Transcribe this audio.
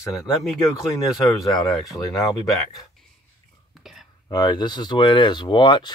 In it. Let me go clean this hose out, actually, and I'll be back. Okay. All right, this is the way it is. Watch.